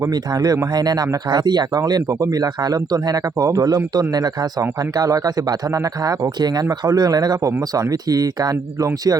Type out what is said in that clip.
ก็มีทางเลือกมาให้แนะนำนะครับใครที่อยากลองเล่นผมก็มีราคาเริ่มต้นให้นะครับผมตัวเริ่มต้นในราคา 2,990 บาทเท่านั้นนะครับโอเคงั้นมาเข้าเรื่องเลยนะครับผมมาสอนวิธีการลงเชือก